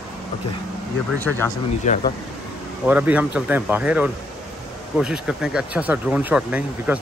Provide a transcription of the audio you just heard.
Okay, ये bridge है जहाँ से मैं नीचे आया था और अभी हम चलते हैं बाहर और कोशिश करते हैं कि अच्छा सा ड्रोन शॉट लें, because.